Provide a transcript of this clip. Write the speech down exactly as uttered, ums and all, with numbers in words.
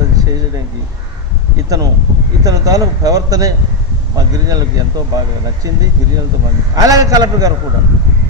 చేయడానికి ఇతను ఇతను తాలూకు ప్రవర్తనే మా గిరిజనులకు ఎంతో బాగా నచ్చింది. గిరిజనులతో బాగా, అలాగే కలెక్టర్ గారు కూడా.